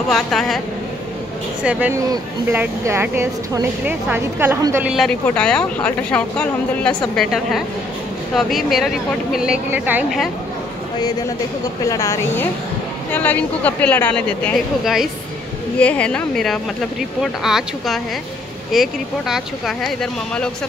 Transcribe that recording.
अब आता है 7 ब्लड गया टेस्ट होने के लिए। साजिद का अल्हम्दुलिल्लाह रिपोर्ट आया, अल्ट्रासाउंड का अल्हम्दुलिल्लाह सब बेटर है। तो अभी मेरा रिपोर्ट मिलने के लिए टाइम है। और ये दोनों देखो गप्पे लड़ा रही हैं, चल अब इनको गप्पे लड़ाने देते हैं। देखो गाइस ये है ना मेरा मतलब रिपोर्ट आ चुका है, एक रिपोर्ट आ चुका है। इधर मामा लोग सब।